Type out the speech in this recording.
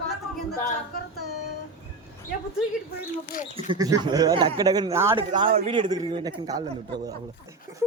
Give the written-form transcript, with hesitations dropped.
எப்ப தூக்கிட்டு போயிருங்க போய். டக்கு டக்குன்னு நான் வீடியோ எடுத்துக்கிட்டு இருக்கேன். டக்குன்னு காலில் வந்து விட்டுற அவ்வளோ.